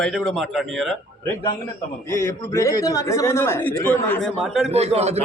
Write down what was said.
బయట కూడా మాట్లాడినారా? బ్రేక్ కాగానే తమరు. ఎప్పుడు బ్రేక్ అవుతుంది? మేము మాట్లాడిపోతాం.